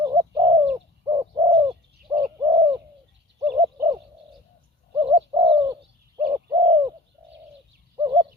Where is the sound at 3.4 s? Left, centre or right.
Centre.